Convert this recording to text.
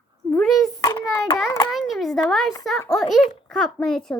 Bu resimlerden hangimizde varsa o ilk kapmaya çalışıyor.